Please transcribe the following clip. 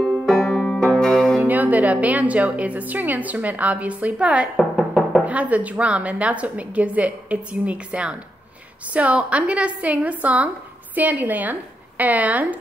You know that a banjo is a string instrument, obviously, but it has a drum, and that's what gives it its unique sound. So I'm gonna sing the song Sandyland, and